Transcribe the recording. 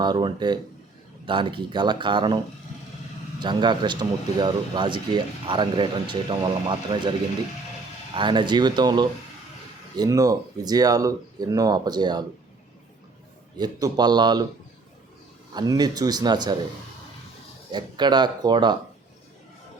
అంటే దానికి గల కారణం జంగా కృష్ణమూర్తి గారు రాజకీయ అరంగేట్రం చేయటం వల్ల మాత్రమే జరిగింది. ఆయన జీవితంలో ఎన్నో విజయాలు, ఎన్నో అపజయాలు, ఎత్తుపల్లాలు అన్నీ చూసినా సరే ఎక్కడా కూడా.